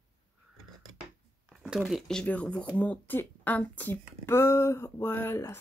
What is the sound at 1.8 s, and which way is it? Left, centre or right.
Speech, centre.